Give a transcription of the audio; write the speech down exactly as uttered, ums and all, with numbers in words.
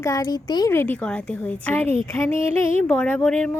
গাড়িতেই রেডি করাতে হয়েছে। আর এখানে এলেই বরাবরের।